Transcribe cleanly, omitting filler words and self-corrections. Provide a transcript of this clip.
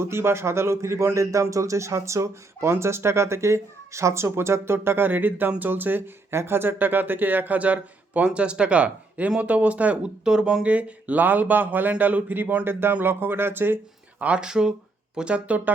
জ্যোতি বা সাদালু ফ্রি বন্ডের দাম চলছে 750 টাকা থেকে 775 টাকা। রেডির দাম চলছে 1000 টাকা থেকে 1050 টাকা। এমতো অবস্থায় উত্তরবঙ্গে লাল বা হল্যান্ড আলুর ফ্রি বন্ডের দাম লক্ষ্য করা যাচ্ছে 875 টাকা।